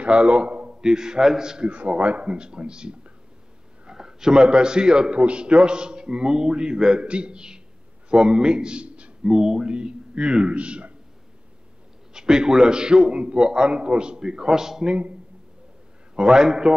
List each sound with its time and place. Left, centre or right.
0.0 s a man's voice: right
0.7 s a man's voice: centre
9.2 s a man's voice: centre
12.1 s a man's voice: centre
16.2 s a man's voice: centre